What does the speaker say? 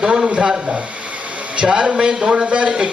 दोन उदाहरणं. 4 मे 2001.